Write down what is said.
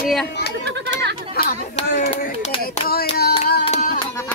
Happy birthday to you.